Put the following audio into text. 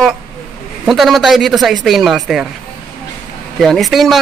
Punta naman tayo dito sa Stainmaster. Yan, Stain